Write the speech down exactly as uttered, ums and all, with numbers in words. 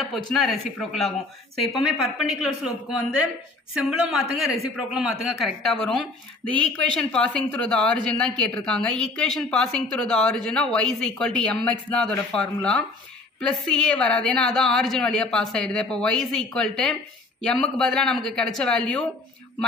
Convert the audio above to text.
போச்சுன்னா ரெசிப்ரோக்கல் ஆகும். ஸோ எப்போவுமே பர்பண்டிகுலர் ஸ்லோப்புக்கு வந்து சிம்பிளும் மாற்றுங்க, ரெசிப்ரோக்கலும் மாற்றுங்க, கரெக்டாக வரும். The equation passing through the origin தான் கேட்டிருக்காங்க. Equation passing through the ஆரிஜினா y is equal to mx தான் அதோட formula. Plus CA வராது, ஏன்னா அதான் ஆரிஜின் வழியாக பாஸ் ஆகிடுது. இப்போ Y is equal to எம்முக்கு பதிலாக நமக்கு கிடைச்ச வேல்யூ.